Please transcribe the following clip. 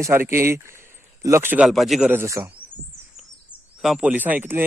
सारकी लक्ष घालपाची गरज आसा. सो हांव पोलिसांक इतलें.